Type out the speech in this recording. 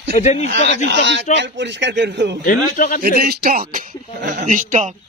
এই যে স্টক আছে, stock stock. পরিষ্কার করবো। এনি স্টক আছে। এটা স্টক স্টক।